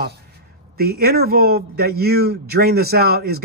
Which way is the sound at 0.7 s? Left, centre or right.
Right.